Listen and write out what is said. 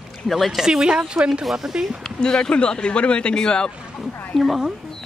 Delicious. See, we have twin telepathy. This is our twin telepathy. What am I thinking about? Your mom?